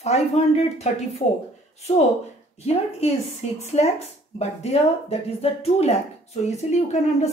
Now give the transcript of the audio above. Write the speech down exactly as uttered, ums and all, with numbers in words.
five hundred thirty-four. So here is six lakhs, but there that is the two lakh. So easily you can understand.